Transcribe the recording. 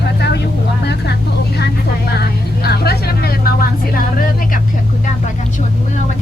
พระเจ้าอยู่หัวเมื่อครั้งพระองค์ท่านทรงมาพระราชดำเนินมาวางศิลาฤกษ์ให้กับเขื่อนขุนด่านปราการชนเมื่อวัน